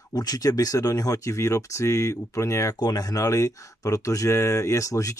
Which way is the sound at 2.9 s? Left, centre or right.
Left.